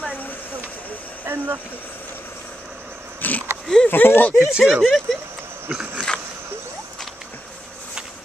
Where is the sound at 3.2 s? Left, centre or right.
Left.